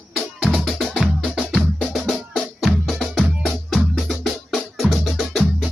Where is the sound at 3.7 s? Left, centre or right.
Centre.